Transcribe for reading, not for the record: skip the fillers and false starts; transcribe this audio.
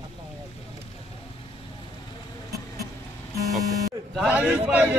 Okay.